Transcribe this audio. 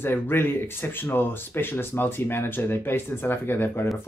A really exceptional specialist multi-manager. They're based in South Africa. They've got over